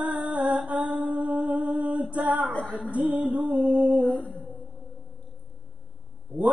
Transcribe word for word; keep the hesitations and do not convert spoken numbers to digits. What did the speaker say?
أن تعدلوا.